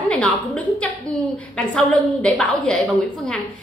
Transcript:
Này nọ cũng đứng chấp đằng sau lưng để bảo vệ bà Nguyễn Phương Hằng.